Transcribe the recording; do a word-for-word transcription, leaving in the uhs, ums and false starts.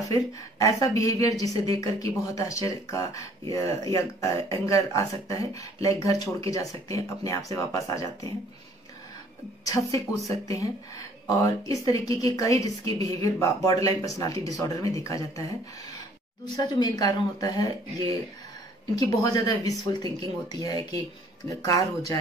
फिर ऐसा बिहेवियर जिसे देखकर कि बहुत आश्चर्य का या, या एंगर आ सकता है, लाइक घर छोड़ के जा सकते हैं, अपने आप से वापस आ जाते हैं, छत से कूद सकते हैं, और इस तरीके के कई risky behaviour borderline personality disorder में देखा जाता है। दूसरा जो मेन कारण होता है, ये इनकी बहुत ज्यादा विशफुल थिंकिंग होती है कि कार हो जाए।